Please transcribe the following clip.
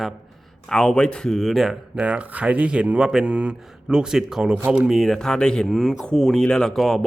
เอาไว้ถือเนี่ยนะใครที่เห็นว่าเป็นลูกศิษย์ของหลวงพ่อบุญมีเนี่ยถ้าได้เห็นคู่นี้แล้วเราก็